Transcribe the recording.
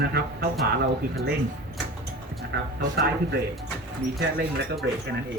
นะครับเท้าขวาเราคือคันเร่ง นะครับเท้าซ้ายคือเบรก มีแค่เร่งและก็เบรกแค่นั้นเอง